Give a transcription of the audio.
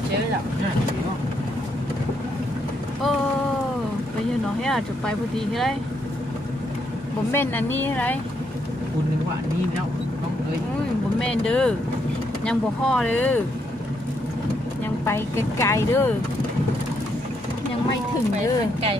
เจอแล้ว โอ้ไปอยู่หนอเฮียจะไปพอดีเลยบ่แม่นอันนี้ไร คุณนึกว่าอันนี้แล้วน้องเอ้ย บ่แม่นเด้อยังบ่ฮอเด้อยังไปไกลๆเด้อยังไม่ถึงเด้อ ไกล